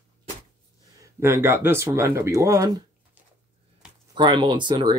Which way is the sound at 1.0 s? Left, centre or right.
Centre.